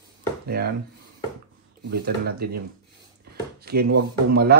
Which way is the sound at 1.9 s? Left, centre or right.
Right.